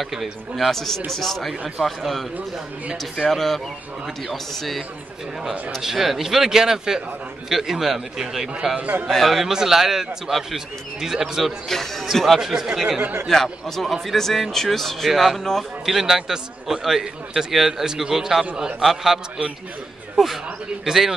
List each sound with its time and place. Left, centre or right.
0.0 s a man's voice: centre
8.7 s a man's voice: right
9.1 s a man's voice: centre
11.7 s speech: centre
12.4 s a man's voice: centre
13.0 s a man's voice: right
13.3 s a man's voice: centre